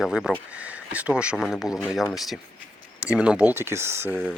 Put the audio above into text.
Я вибрав із того, що в мене було в наявності. Именно болтики з